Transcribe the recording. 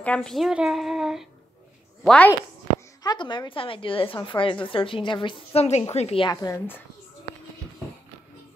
Computer. Why? How come every time I do this on Friday the 13th, something creepy happens?